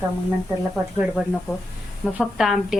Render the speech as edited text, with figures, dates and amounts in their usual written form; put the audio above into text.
का मग नंतरला परत गडबड नको, मग फक्त आमटी.